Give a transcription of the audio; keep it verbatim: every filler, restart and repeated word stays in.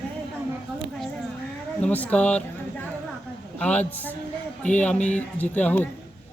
नमस्कार. आज हे आम्ही जिथे आहोत.